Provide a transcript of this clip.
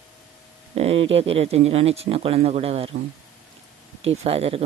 வீடியோக்கு 25 ரூபான்னு சின்ன குழந்த கூட வரும். ஃபாதருக்கு.